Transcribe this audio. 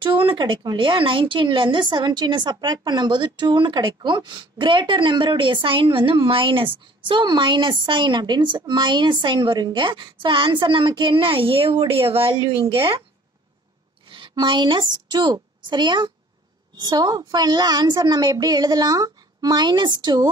2ன்னு கிடைக்கும் இல்லையா? 19லேருந்து 17ஐ சப்ராக்ட் பண்ணும்போது 2ன்னு கிடைக்கும். கிரேட்டர் நம்பருடைய சைன் வந்து minus. So minus sign அப்படின்னு மைனஸ் சைன் வரும் இங்கே. ஸோ ஆன்சர் நமக்கு என்ன? ஏவுடைய வேல்யூ இங்கே -2. சரியா? ஸோ ஃபைனலாக ஆன்சர் நம்ம எப்படி எழுதலாம்? -2.